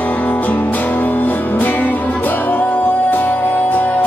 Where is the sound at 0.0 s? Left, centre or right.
Left.